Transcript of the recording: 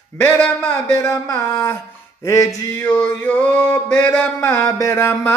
Berama, berama, eji oyo, berama, berama.